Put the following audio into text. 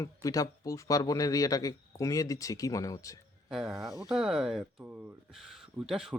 পিঠা পৌষ পার্বণের ইয়েটাকে কমিয়ে দিচ্ছে, কি মনে হচ্ছে? হ্যাঁ, ওটা তো ওইটা।